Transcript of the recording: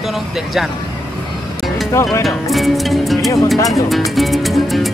Del llano. Listo, bueno, he venido contando.